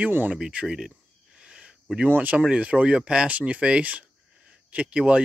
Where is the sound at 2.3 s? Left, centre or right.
Right.